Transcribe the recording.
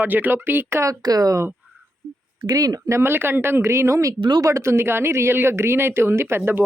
జార్జెట్లో peacock green, నెమలికంఠం green. మీకు blue పడుతుంది కానీ రియల్గా గ్రీన్ అయితే ఉంది. పెద్ద.